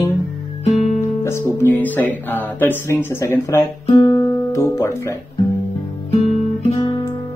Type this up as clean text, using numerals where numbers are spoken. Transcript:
Tapos move nyo yung third string sa second fret to fourth fret.